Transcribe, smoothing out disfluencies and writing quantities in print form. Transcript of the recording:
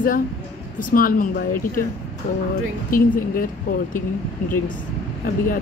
Pizza small मंगवाया, ठीक है, और 3 जिंगर और 3 ड्रिंक्स। अभी।